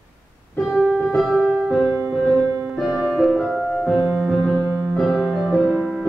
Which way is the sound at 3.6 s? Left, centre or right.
Centre.